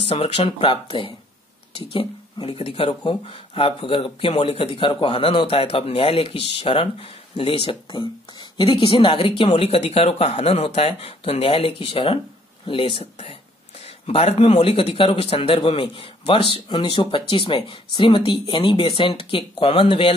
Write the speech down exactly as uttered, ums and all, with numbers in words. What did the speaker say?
संरक्षण प्राप्त है। ठीक है, मौलिक अधिकारों को आप अगर आपके मौलिक अधिकारों को हनन होता है तो आप न्यायालय की शरण ले सकते हैं। यदि किसी नागरिक के मौलिक अधिकारों का हनन होता है तो न्यायालय की शरण ले सकता है। भारत में मौलिक अधिकारों के संदर्भ में वर्ष उन्नीस सौ पच्चीस में श्रीमती एनी बेसेंट के कॉमनवेल्थ।